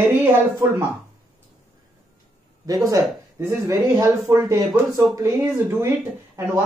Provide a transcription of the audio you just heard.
Very helpful ma. Dekho sir, this is very helpful table, so please do it and.